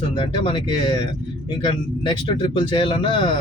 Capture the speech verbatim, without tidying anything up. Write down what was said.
అంటే మనకి ఇంకా నెక్స్ట్ ట్రిప్పులు చేయాలన్నా.